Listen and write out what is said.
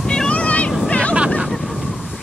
Are you alright still?